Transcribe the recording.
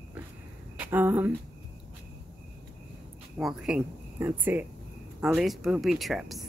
Walking. That's it. All these booby traps.